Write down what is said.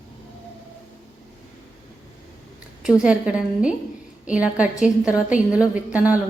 చూశారు కదండి, ఇలా కట్ చేసిన తర్వాత ఇందులో విత్తనాలు.